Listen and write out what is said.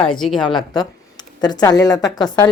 काळजी घ्यावं लागतं. तर चालेल आता कसा.